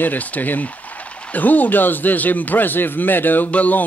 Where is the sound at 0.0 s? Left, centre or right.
Left.